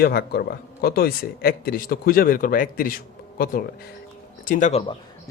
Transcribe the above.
ভাগ করবা, কত হইছে? 31। তো খুঁজে বের করবা 31 কত, চিন্তা করবা।